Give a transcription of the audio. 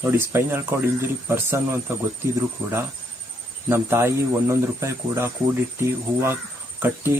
ನೋಡಿ, spinal cord injury person ಅಂತ ಗೊತ್ತಿದ್ರು ಕೂಡ ನಮ್ಮ ತಾಯಿ ಒಂದೊಂದು ರೂಪಾಯಿ ಕೂಡ ಕೂಡಿಟ್ಟು ಹೂವು ಕಟ್ಟಿ.